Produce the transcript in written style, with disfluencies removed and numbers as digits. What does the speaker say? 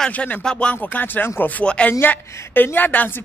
Anhwɛ ne mpaboa nkɔka kyerɛ nkurɔfoɔ, ɛnyɛ ɛni adanse.